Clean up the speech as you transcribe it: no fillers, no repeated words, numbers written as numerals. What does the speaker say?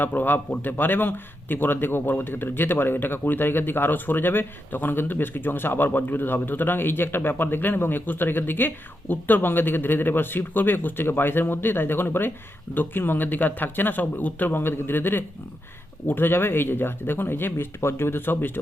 প্রভাব পড়তে পারে এবং ত্রিপুরার দিকেও পরবর্তী ক্ষেত্রে যেতে পারে। এটাকে 20 তারিখের দিকে আরও সরে যাবে, তখন কিন্তু বেশ কিছু অংশে আবার বজ্রবিদ্যুৎ হবে। সুতরাং এই যে একটা ব্যাপার দেখলেন, এবং 21 তারিখের দিকে উত্তরবঙ্গের দিকে ধীরে ধীরে এবার শিফট করবে 21 থেকে 22-এর মধ্যে। তাই দেখুন এবারে দক্ষিণবঙ্গের দিকে আর থাকছে না, সব উত্তরবঙ্গের দিকে ধীরে ধীরে উঠে যাবে। এই যে যাচ্ছে দেখুন, এই যে বৃষ্টি, বজ্রবিদ্যুৎ সব বৃষ্টি।